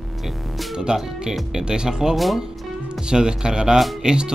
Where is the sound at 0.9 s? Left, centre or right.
Right.